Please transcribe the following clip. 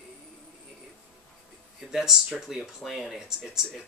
That's strictly a plan. It's